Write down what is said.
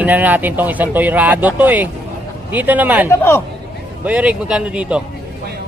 Tingnan natin tong isang Toyrado to eh. Dito naman. Ito mo. Boy Eric, magkano dito?